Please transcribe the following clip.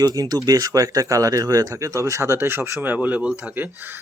কিন্তু বেশ কয়েকটা কালারের হয়ে থাকে, তবে সাদাটাই সবসময় অ্যাভেলেবল থাকে।